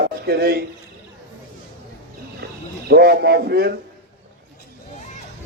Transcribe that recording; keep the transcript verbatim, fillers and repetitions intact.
আজকের এই দোয়া মাহফিল।